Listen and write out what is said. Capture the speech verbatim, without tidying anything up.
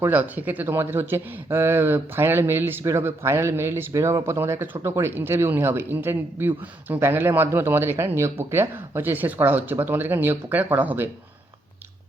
করে দাও, সেক্ষেত্রে তোমাদের হচ্ছে final merit list বের হবে। Final merit list বের হওয়ার পর তোমাদের একটা ছোটো করে ইন্টারভিউ নেওয়া হবে। ইন্টারভিউ প্যানেলের মাধ্যমে তোমাদের এখানে নিয়োগ প্রক্রিয়া হচ্ছে শেষ করা হচ্ছে বা তোমাদের এখানে নিয়োগ প্রক্রিয়া করা হবে।